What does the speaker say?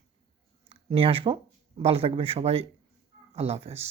নিয়ে আসবো। ভালো থাকবেন সবাই, আল্লাহ হাফেজ।